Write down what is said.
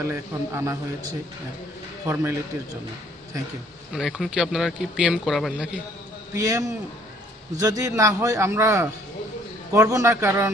এখন আনা হয়েছে ফর্মালিটির জন্য। Thank you. মানে এখন কি আপনারা কি পিএম করাবেন নাকি? পিএম যদি না হয় আমরা করব না, কারণ।